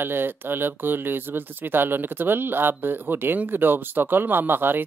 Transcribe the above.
ጠለብ ክህሉ እዩ ዝብል ትፅቢት ኣሎኒ ክትብል ኣብ ሁዲንግ ደቡብ ስቶክሆልም ኣማኻሪት።